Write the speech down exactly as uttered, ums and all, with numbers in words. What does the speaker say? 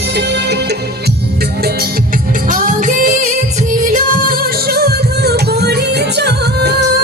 আগে ছিল শুধু পরিচয়।